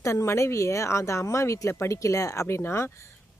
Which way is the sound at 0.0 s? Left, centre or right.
Left.